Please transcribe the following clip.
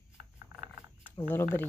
A little bit of